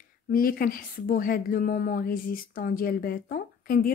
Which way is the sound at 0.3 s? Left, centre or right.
Left.